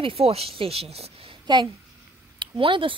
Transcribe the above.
Four sessions. Okay. One of the